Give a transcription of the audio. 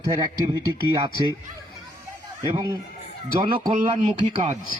Activity কি আছে এবং জনকল্যাণমুখী কাজ।